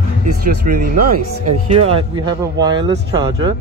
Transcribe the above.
It's just really nice. And here we have a wireless charger.